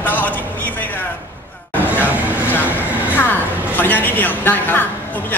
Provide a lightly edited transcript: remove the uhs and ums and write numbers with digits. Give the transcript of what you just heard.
เราเอาเทคโนโลยีไฟ ครับ ค่ะ ขออนุญาตนิดเดียว ได้ครับ ค่ะ ผมอยาก